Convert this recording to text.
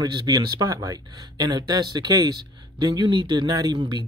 To just be in the spotlight. And if that's the case, then you need to not even be